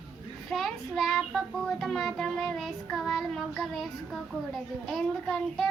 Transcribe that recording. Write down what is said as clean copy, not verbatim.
Friends, వేప పూత మాత్రమే వేసుకోవాలి, మొగ్గ వేసుకోకూడదు. ఎందుకంటే